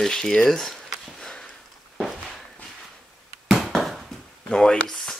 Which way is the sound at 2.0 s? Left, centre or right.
Centre.